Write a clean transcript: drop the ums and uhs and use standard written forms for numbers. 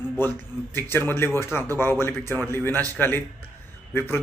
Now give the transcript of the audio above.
पिक्चरमधली गोष्ट सांगतो, बाहुबली पिक्चरमधली, विनाशकालीत विपरीत.